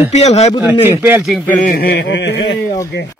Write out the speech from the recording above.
Chingpel hai bu dun me. Chingpel, chingpel. Okay, okay.